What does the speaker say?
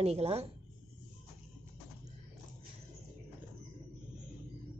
பண்ணிக்கலாம்.